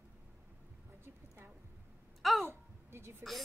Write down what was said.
Why'd you put that one? Oh! Did you forget?